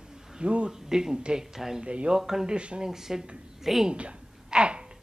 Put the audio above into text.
You didn't take time there. Your conditioning said danger, act.